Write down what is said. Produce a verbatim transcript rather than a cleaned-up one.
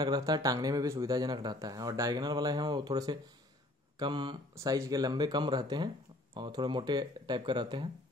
रहता है, टांगने में भी सुविधाजनक रहता है। और डायगोनल वाला है वो थोड़े से कम साइज के, लंबे कम रहते हैं और थोड़े मोटे टाइप के रहते हैं।